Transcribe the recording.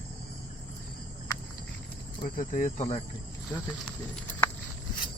ওই তো এর তলা একটা, ঠিক আছে।